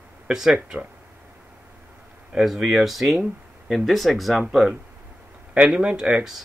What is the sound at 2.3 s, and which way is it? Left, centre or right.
Speech, centre.